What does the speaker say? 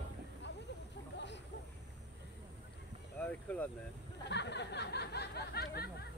아이, 큰일 났네.